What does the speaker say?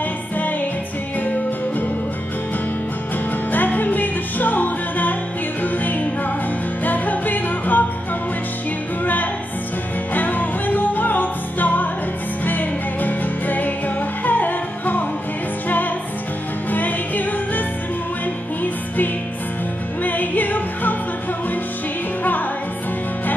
Say to you, let him be the shoulder that you lean on, let her be the rock on which you rest. And when the world starts spinning, lay your head upon his chest. May you listen when he speaks, may you comfort her when she cries.